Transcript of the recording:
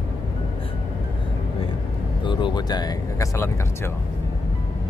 Turu bocah kekesalan kerja.